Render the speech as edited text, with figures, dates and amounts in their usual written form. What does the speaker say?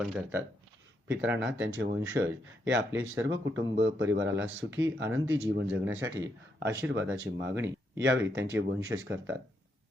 करतात. पितरांना त्यांचे वंशज हे आपले सर्व कुटुंब परिवाराला सुखी आनंदी जीवन जगण्यासाठी आशीर्वादाची मागणी यावेळी त्यांचे वंशज करतात.